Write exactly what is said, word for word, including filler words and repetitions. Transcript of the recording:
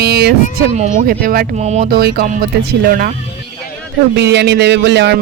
মেয়ে এসছে মোমো খেতে, বাট মোমো তো ওই কম্বোতে ছিল না, তো বিরিয়ানি দেবে বলে আমার।